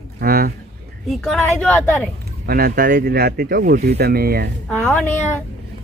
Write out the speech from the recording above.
હા. ઈ કણ આવી જો અત્યારે. પણ અત્યારે જ રાતે ચો ગોઠવ્યું તમે યાર? આવો ને યાર.